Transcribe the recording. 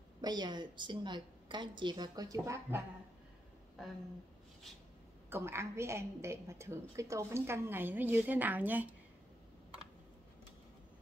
Bây giờ xin mời các anh chị và cô chú bác cùng ăn với em để mà thử cái tô bánh canh này nó như thế nào nha.